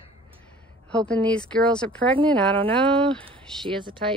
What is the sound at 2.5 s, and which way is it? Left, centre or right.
Speech, centre.